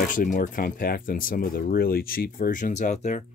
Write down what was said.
Actually more compact than some of the really cheap versions out there.